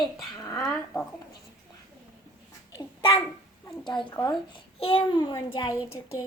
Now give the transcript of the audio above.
다 먹어보겠습니다. 일단 먼저 이거 이름 먼저 알려줄게요.